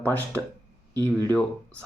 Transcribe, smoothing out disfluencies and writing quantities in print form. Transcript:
First ಈ video.